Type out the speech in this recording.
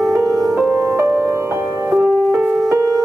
(no speech)